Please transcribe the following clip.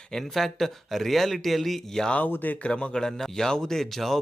In fact ರಿಯಾಲಿಟಿಯಲ್ಲಿ ಯಾವುದೇ ಕ್ರಮಗಳನ್ನ, ಯಾವುದೇ.